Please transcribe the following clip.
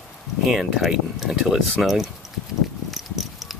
Hand tighten until it's snug.